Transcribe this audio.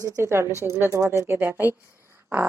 এসেছে, চলো সেগুলো তোমাদেরকে দেখাই। আর।